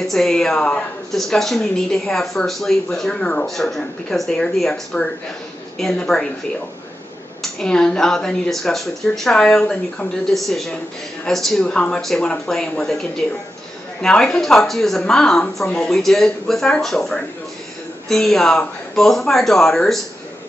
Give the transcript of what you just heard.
It's a discussion you need to have firstly with your neurosurgeon because they are the expert in the brain field. And then you discuss with your child and you come to a decision as to how much they want to play and what they can do. Now I can talk to you as a mom from what we did with our children. Both of our daughters